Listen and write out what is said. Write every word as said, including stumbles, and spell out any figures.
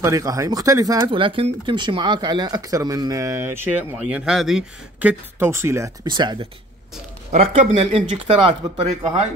الطريقة هاي مختلفات، ولكن تمشي معاك على أكثر من شيء معين. هذه kit توصيلات بيساعدك. ركبنا ال injector ات بالطريقة هاي.